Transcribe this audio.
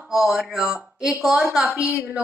और एक और काफी।